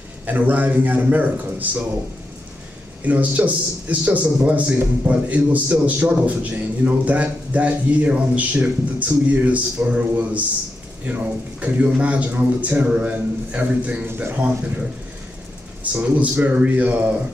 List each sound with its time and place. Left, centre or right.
0.3 s a man's voice: right
3.0 s a man's voice: right
15.8 s a man's voice: right